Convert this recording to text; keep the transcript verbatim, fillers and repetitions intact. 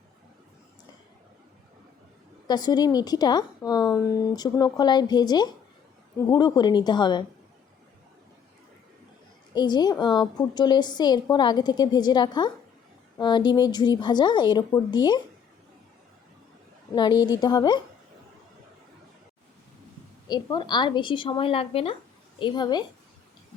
কাসুরি মেথিটা শুকনো খোলায় ভেজে গুঁড়ো করে নিতে হবে। এই যে ফুট চলে এসছে। এরপর আগে থেকে ভেজে রাখা ডিমের ঝুরি ভাজা এর ওপর দিয়ে নাড়িয়ে দিতে হবে। এরপর আর বেশি সময় লাগবে না, এইভাবে।